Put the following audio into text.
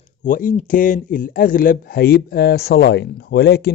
وإن كان الأغلب هيبقى saline، ولكن.